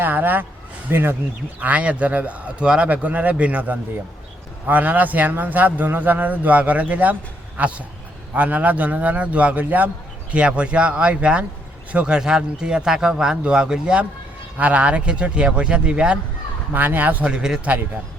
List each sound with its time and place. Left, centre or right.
0.0 s a man's voice: right
1.5 s a man's voice: right
10.3 s a man's voice: centre
16.7 s speech: right
17.2 s a man's voice: centre